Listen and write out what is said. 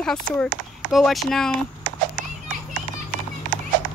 House tour. Go watch now.